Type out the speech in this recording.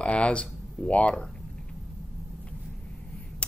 As water.